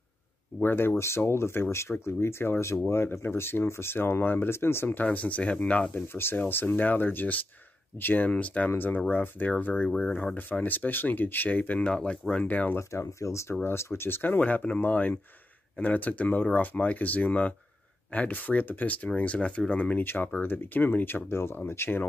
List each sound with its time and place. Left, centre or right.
0.6 s speech: left
4.8 s speech: left
6.1 s speech: left
9.8 s speech: centre
10.3 s speech: left
11.9 s speech: centre
12.4 s speech: left
12.7 s speech: left
13.7 s speech: left
14.4 s speech: left